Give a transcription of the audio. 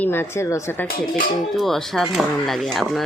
এই মাছের রসাটা খেতে কিন্তু অসাধারণ লাগে। আপনারা।